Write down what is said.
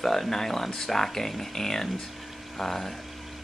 Nylon stocking and